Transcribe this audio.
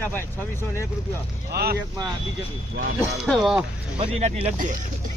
ભાઈ, 2601 રૂપિયા એકમાં બીજેપી. બદ્રીનાથની લખજે.